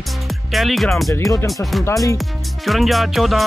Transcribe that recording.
ٹیلی گرام تے 0347 5414۔